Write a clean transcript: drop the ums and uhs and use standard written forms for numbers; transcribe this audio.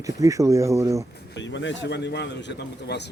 Теплішало, я говорив. Іванець Іван Іванович, я там вас.